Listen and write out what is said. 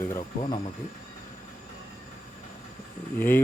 இருக்கிறப்போ நமக்கு.